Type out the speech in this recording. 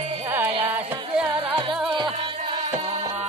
या।